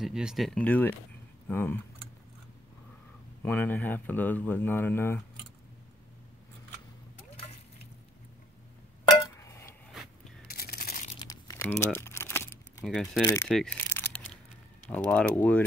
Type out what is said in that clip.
It just didn't do it. 1.5 of those was not enough. But like I said, it takes a lot of wood.